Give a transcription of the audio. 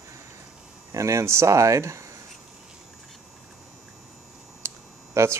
And inside, that's